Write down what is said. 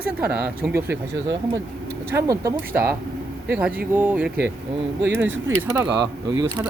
센터나 정비업소에 가셔서 한번 차 한번 떠봅시다 해가지고 이렇게 뭐 이런 스프레이 사다가 이거 사다.